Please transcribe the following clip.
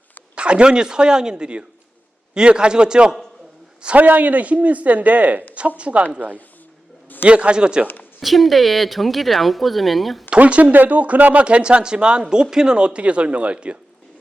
당연히 서양인들이요. 이해 가시겠죠? 서양인은 힘이 센데 척추가 안 좋아요. 이해 가시겠죠? 침대에 전기를 안 꽂으면요? 돌침대도 그나마 괜찮지만 높이는 어떻게 설명할게요?